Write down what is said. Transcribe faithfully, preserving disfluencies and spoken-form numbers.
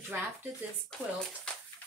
Drafted this quilt.